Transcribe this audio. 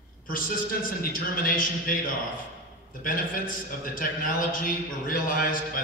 Persistence and determination paid off. The benefits of the technology were realized by